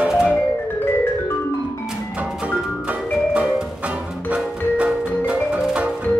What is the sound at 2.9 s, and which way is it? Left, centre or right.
Music, centre.